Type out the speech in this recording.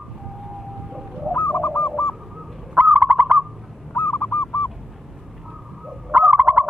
(no speech)